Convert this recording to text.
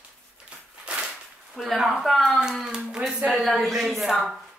Quella nota bella decisa.